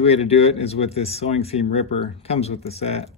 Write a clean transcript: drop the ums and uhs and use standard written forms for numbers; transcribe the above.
The way to do it is with this sewing seam ripper. Comes with the set.